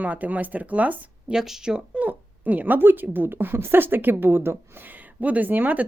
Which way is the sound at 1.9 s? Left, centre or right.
Right.